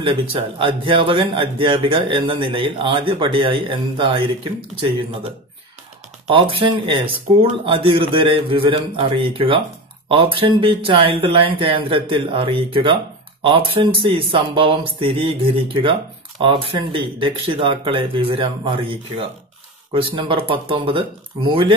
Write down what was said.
ലഭിച്ചാൽ അധ്യാപകൻ, അധ്യാപിക എന്ന നിലയിൽ ആദ്യപടിയായി എന്തായിരിക്കും ചെയ്യുന്നത്? Option A, school അധികൃതരെ വിവരം അറിയിക്കുക. Option B, child line കേന്ദ്രത്തിൽ അറിയിക്കുക. ഓപ്ഷൻ സി, സംഭവം സ്ഥിരീകരിക്കുക. ഓപ്ഷൻ ഡി, രക്ഷിതാക്കളെ വിവരം അറിയിക്കുക. Question number 19. മൂല്യ